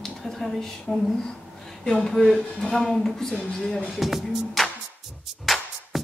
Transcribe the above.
Très très riche en goût. Et on peut vraiment beaucoup s'amuser avec les légumes.